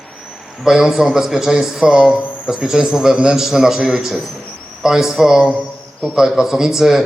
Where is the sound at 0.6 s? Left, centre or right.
Centre.